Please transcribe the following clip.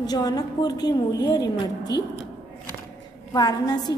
जौनकपुर की मूली और इमरती, वाराणसी।